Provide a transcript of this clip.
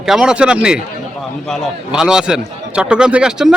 কেমন আছেন আপনি? ভালো। ভালো আছেন। চট্টগ্রাম থেকে আসছেন না?